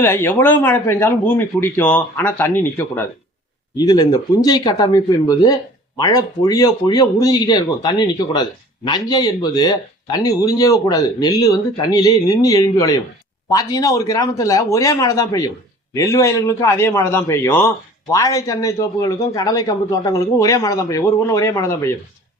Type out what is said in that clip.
எவ்வளவு மழை பெஞ்சாலும் பூமி குடிக்கும், ஆனா தண்ணி நிற்கக்கூடாது. இதுல இந்த புஞ்சை கட்டமைப்பு என்பது மழை பொழிய பொழிய உறிஞ்சிக்கிட்டே இருக்கும், தண்ணி நிற்கக்கூடாது. நஞ்சை என்பது தண்ணி உறிஞ்சவே கூடாது. நெல் வந்து தண்ணியிலே நின்று எழும்பி விளையும். பார்த்தீங்கன்னா ஒரு கிராமத்துல ஒரே மழை தான் பெய்யும். நெல் வயல்களுக்கும் அதே மழை தான் பெய்யும். வாழை தென்னை தோப்புகளுக்கும் கடலை கம்பு தோட்டங்களுக்கும் ஒரே மழை தான் பெய்யும். ஒரு ஊர்ல ஒரே மழை தான் பெய்யும்.